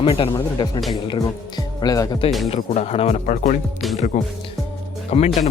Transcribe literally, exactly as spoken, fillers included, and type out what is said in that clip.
ಕಮೆಂಟನ್ನು ಮಾಡಿದ್ರೆ ಡೆಫಿನೆಟಾಗಿ ಎಲ್ರಿಗೂ ಒಳ್ಳೆಯದಾಗುತ್ತೆ. ಎಲ್ಲರೂ ಕೂಡ ಹಣವನ್ನು ಪಡ್ಕೊಳ್ಳಿ. ಎಲ್ರಿಗೂ ಕಮೆಂಟನ್ನು.